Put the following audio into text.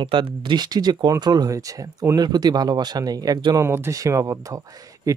তার দৃষ্টি যে কন্ট্রোল হয়েছে, অন্যের প্রতি ভালোবাসা নেই, একজনের মধ্যে সীমাবদ্ধ।